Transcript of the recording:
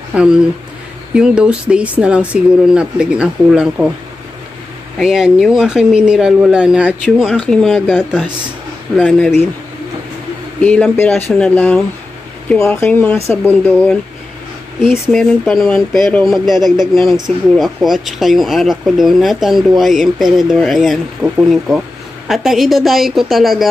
Yung those days na lang siguro na ang kulang ko. Ayan, yung aking mineral wala na at yung aking mga gatas wala na rin. Ilang piraso na lang. Yung aking mga sabon doon is meron pa naman pero magdadagdag na lang siguro ako at saka yung arak ko doon na Tanduay Emperador. Ayan, kukunin ko. At ang idadayo ko talaga.